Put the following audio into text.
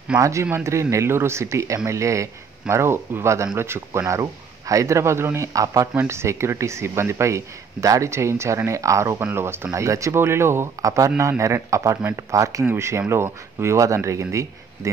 మాజీ మంత్రి Nellore city MLA మరో వివాదంలో చిక్కుకున్నారు. హైదరాబాద్లోని అపార్ట్మెంట్ సెక్యూరిటీ సిబ్బందిపై దాడి చేయించారనే ఆరోపణలు వస్తున్నాయి. గచ్చిబౌలిలో అపర్ణ నెరెన్ అపార్ట్మెంట్ పార్కింగ్ విషయంలో వివాదం రేగింది.